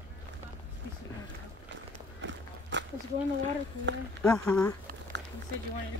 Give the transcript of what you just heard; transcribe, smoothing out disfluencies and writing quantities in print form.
Let's go in the water, Kuya. Uh-huh. You said you wanted to.